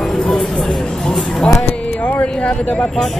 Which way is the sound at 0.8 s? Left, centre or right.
Centre.